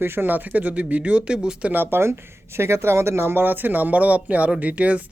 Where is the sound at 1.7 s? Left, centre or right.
Right.